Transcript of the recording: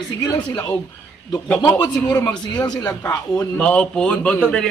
Sige lang sila og duko. Mao pod siguro magsige lang sila kaon. Mao pod, bantog na.